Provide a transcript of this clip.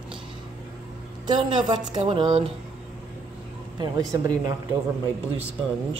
Don't know what's going on. Apparently somebody knocked over my blue sponge.